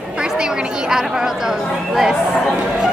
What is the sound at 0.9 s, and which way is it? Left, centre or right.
Speech, centre.